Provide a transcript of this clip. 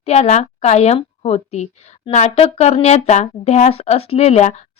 त्याला कायम होती. नाटक करण्याचा ध्यास असलेल्या.